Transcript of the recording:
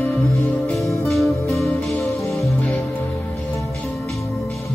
(no speech)